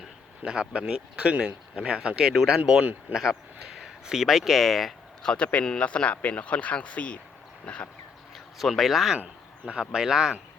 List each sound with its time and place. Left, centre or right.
0.4 s speech: centre
7.6 s a sound: centre
8.5 s speech: centre
9.1 s speech: centre